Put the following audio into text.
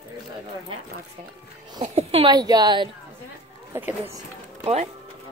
There's another Hatbox hat. Oh my god. Isn't it? Look at this. What?